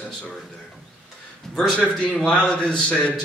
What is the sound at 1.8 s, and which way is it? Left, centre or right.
A man's voice, centre.